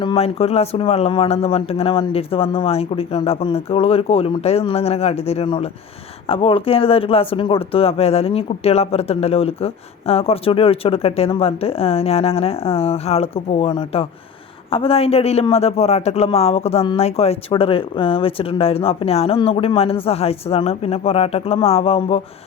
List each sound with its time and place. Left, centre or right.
0.0 s speech: left